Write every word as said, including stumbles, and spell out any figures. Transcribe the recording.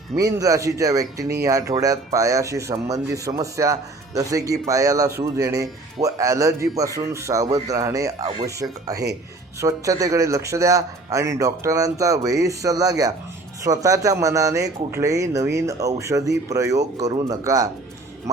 Mean राशीच्या व्यक्तींनी या आठवड्यात पायाशी संबंधित समस्या, जसे की पायाला सूज येणे व ॲलर्जीपासून सावध राहणे आवश्यक आहे. स्वच्छतेकडे लक्ष द्या आणि डॉक्टरांचा वेळीच सल्ला घ्या. स्वतःच्या मनाने कुठलेही नवीन औषधी प्रयोग करू नका.